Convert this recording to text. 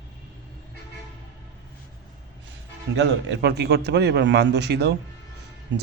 গেল। এরপর কি করতে পারি? এবার মান বসিয়ে দাও।